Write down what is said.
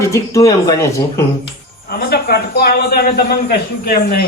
જીક તું એમ કરે છે. આમાં તો કટકો આલો તો અમે તમને કશું કેમ નહીં.